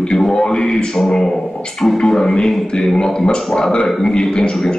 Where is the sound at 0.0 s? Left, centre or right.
Centre.